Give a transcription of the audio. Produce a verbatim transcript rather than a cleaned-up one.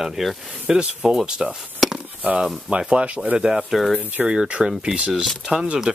Down here. It is full of stuff. Um, my flashlight adapter, interior trim pieces, tons of different